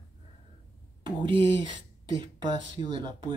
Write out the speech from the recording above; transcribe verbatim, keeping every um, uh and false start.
Por este espacio de la puerta.